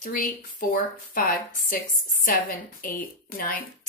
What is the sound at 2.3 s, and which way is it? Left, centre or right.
A woman's voice, left.